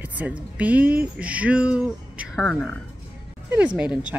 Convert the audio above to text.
It says Bijou Turner. It is made in China.